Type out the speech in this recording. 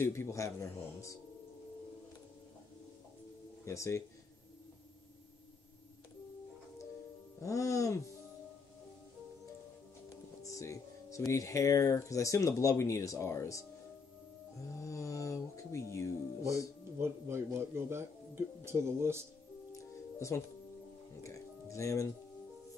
See what people have in their homes. Yeah, see? Let's see. So we need hair, because I assume the blood we need is ours. What can we use? Wait, what? Go back to the list. This one? Okay. Examine.